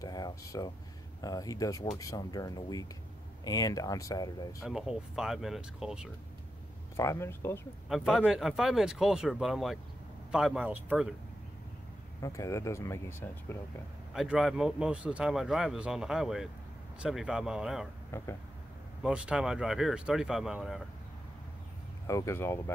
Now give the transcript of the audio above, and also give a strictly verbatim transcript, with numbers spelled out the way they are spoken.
The house. So uh, he does work some during the week and on Saturdays. I'm a whole five minutes closer. Five minutes closer? I'm five minutes. I'm five minutes closer, but I'm like five miles further. Okay, that doesn't make any sense, but okay. I drive mo- most of the time I drive is on the highway at seventy-five mile an hour. Okay. Most of the time I drive here is thirty-five mile an hour. Oh, because all the back.